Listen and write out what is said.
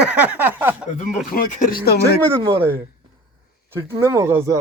Ödüm bokuma karıştı amına. Çekmedin mi orayı? Çektin değil mi o gazı?